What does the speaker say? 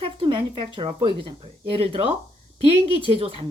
Aircraft manufacturer, for example. 예를 들어 비행기 제조사입니다.